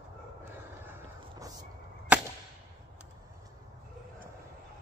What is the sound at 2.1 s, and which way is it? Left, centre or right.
Whip, centre.